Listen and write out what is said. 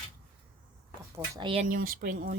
Tapos, ayan yung spring onion.